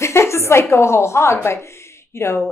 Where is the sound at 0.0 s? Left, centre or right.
Left.